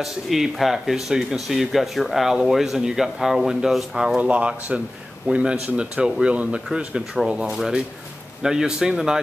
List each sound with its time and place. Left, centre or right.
0.0 s speech: centre
4.2 s speech: right
7.5 s speech: centre